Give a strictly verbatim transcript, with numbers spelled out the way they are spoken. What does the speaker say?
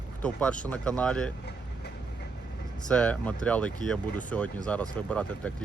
Хто вперше на каналі, це матеріал, який я буду сьогодні зараз вибирати для клієнтів.